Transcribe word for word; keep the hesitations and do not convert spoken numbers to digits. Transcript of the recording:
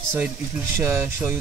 So it, it will sh- show you.